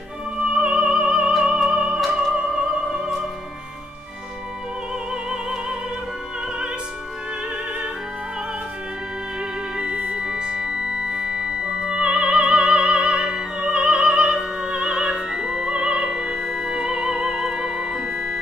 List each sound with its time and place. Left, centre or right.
0.4 s music: right
1.3 s music: centre
10.1 s music: centre